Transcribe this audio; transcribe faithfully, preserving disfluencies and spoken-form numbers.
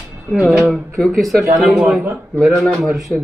ठीक है, क्योंकि सर तीन क्या नाम हुआ आपका? मेरा नाम हर्षद।